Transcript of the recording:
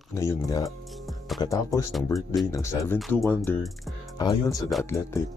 Ngayon nga, pagkatapos ng birthday ng 7-2 Wonder, ayon sa The Athletic,